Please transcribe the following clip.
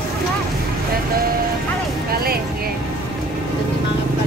Dados kalih nggih.